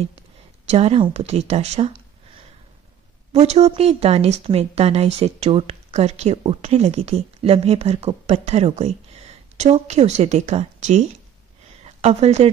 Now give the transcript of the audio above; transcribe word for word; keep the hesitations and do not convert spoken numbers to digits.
जा रहा हूँ पुत्री ताशा। वो जो अपनी दानिस्त में दानाई से चोट करके उठने लगी थी, लम्हे भर को पत्थर हो गई। चौंक के उसे देखा। जी। अव्वल।